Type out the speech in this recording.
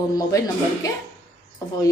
Mobile ನಂಬರ್ಗೆ.